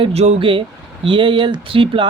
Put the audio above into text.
যৌগে Al3+